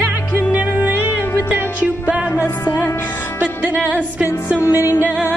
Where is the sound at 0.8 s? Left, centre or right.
Right.